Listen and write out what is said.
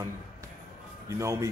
You know me.